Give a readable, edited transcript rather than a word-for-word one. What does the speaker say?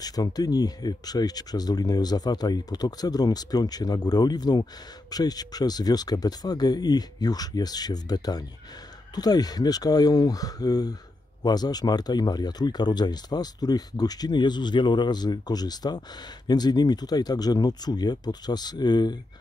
Świątyni, przejść przez Dolinę Jozafata i potok Cedron, wspiąć się na Górę Oliwną, przejść przez wioskę Betfagę i już jest się w Betanii. Tutaj mieszkają Łazarz, Marta i Maria, trójka rodzeństwa, z których gościny Jezus wiele razy korzysta. Między innymi tutaj także nocuje podczas